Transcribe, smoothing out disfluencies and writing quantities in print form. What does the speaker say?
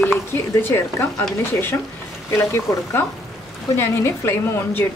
ഇതിലേക്ക് ഇത് ചേർക്കാം. അതിനുശേഷം ഇളക്കി കൊടുക്കാം. അപ്പോൾ ഞാനിനി ഫ്ലെയിം ഓൺ ചെയ്തിട്ട്.